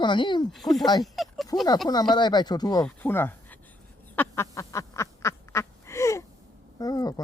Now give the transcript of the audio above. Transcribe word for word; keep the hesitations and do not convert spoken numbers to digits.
คนนี้คนไทยพูน่ะพูน่ะไม่ได้ไปทัวร์พูน่ะเออคน